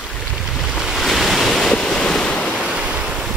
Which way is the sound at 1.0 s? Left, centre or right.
Centre.